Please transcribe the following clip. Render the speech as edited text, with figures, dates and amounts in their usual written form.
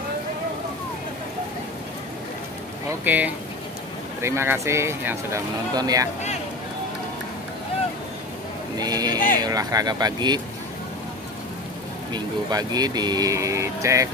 Oke, terima kasih yang sudah menonton ya. Ini olahraga pagi, Minggu pagi di CFD.